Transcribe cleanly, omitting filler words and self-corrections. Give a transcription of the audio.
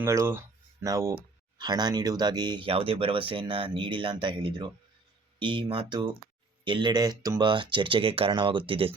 ತಿಂಗಳು ನಾವು ಹಣ ನೀಡುವುದಾಗಿ ಯಾವುದೇ ಭರವಸೆಯನ್ನು ನೀಡಿಲ್ಲ ಅಂತ ಹೇಳಿದರು. ಈ ಮಾತು ಎಲ್ಲೆಡೆ ತುಂಬ ಚರ್ಚೆಗೆ ಕಾರಣವಾಗುತ್ತಿದೆ.